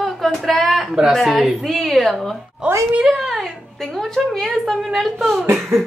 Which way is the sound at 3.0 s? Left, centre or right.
Centre.